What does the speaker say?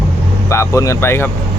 ปะปนกันไปครับ